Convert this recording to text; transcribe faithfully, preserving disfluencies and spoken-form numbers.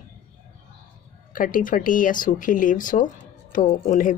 कटी फटी या सूखी लीव्स हो तो उन्हें।